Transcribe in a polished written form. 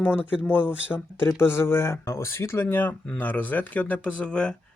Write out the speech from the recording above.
Замовник відмовився, 3 ПЗВ, освітлення на розетки одне ПЗВ.